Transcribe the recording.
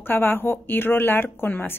Boca abajo y rolar con más.